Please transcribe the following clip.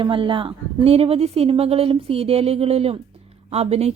അല്ല. നിരവധി സിനിമകളിലും സീരിയലുകളിലും അഭിനയിച്ചു.